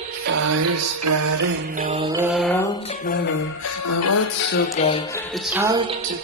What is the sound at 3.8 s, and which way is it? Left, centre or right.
Music, left.